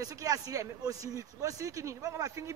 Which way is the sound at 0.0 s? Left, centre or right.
Right.